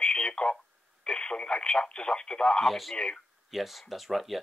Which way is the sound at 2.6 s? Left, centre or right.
Centre.